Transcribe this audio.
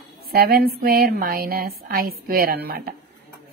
7 square minus I square అనమాట.